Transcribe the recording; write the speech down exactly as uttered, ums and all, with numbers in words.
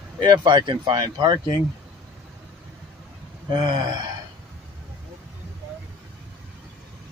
If I can find parking. Uh,